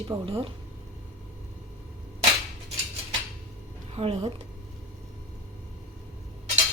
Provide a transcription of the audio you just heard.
Powder, हळद.